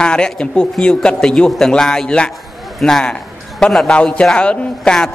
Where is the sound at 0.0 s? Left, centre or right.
Centre.